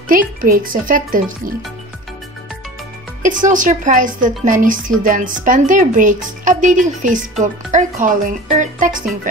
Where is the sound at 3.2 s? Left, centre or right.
Right.